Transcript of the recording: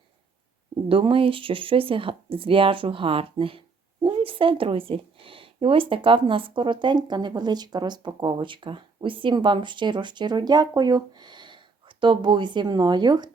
Думаю, що щось зв'яжу гарне. Ну і все, друзі. І ось така в нас коротенька, невеличка розпаковочка. Усім вам щиро-щиро дякую, хто був зі мною.